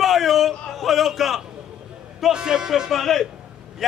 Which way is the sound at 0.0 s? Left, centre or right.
Centre.